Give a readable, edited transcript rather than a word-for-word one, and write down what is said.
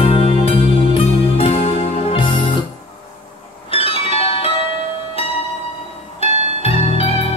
(no speech)